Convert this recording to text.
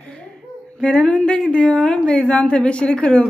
Beren önde gidiyor. Beyza'nın tebeşiri kırıldı.